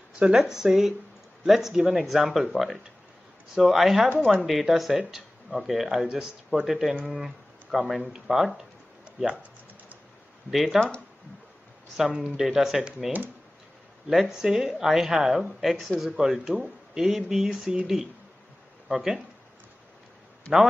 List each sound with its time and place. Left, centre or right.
0.2 s speech: centre
4.2 s speech: centre
4.5 s speech: centre
7.1 s a sound: centre
7.9 s speech: centre
10.5 s speech: centre
12.4 s speech: centre
18.9 s speech: centre